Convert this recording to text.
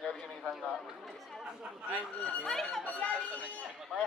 さんが。